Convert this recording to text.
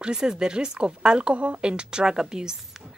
Increases the risk of alcohol and drug abuse.